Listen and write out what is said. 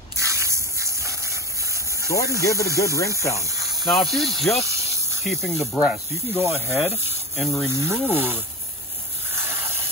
Go ahead and give it a good rinse down. Now, if you're just keeping the breast, you can go ahead and remove.